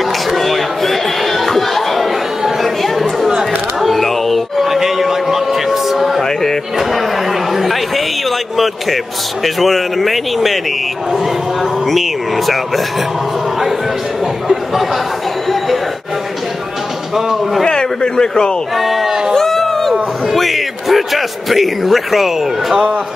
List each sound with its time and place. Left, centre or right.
0.4 s chatter: centre
3.3 s a sound: centre
4.6 s a sound: centre
6.2 s a sound: centre
6.8 s chatter: centre
8.5 s a man's voice: centre
11.8 s a man's voice: centre
17.6 s speech: left
18.8 s a man's voice: centre
19.0 s speech: centre
19.3 s a sound: centre
20.3 s a man's voice: centre